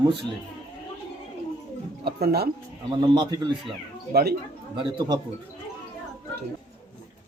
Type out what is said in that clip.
মুসলিম। আপনার নাম? আমার নাম মাফিকুল ইসলাম। বাড়ি? বাড়ি তোফাপুর।